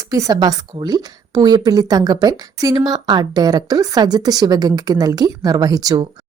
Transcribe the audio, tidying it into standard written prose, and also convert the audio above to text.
P സഭാ സ്കൂളിൽ Pooyappilly Thankappan cinema art director Sajith ശിവഗംഗയ്ക്ക് നൽകി നിർവഹിച്ചു.